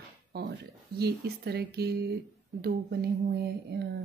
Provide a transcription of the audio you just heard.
और ये इस तरह के दो बने हुए।